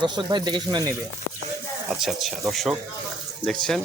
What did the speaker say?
দর্শক ভাই দেখে শুনে নেবে। আচ্ছা আচ্ছা, দর্শক দেখছেন।